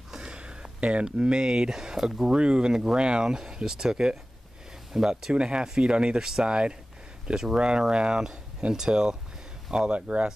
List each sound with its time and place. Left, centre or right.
0.3 s a sound: right
1.0 s speech: right
5.3 s speech: right
9.9 s speech: right